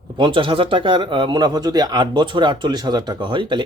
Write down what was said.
50,000 টাকার মুনাফা যদি 8 বছরে 48,000 টাকা হয়, তাহলে